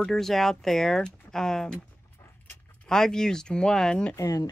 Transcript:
Out there. I've used one and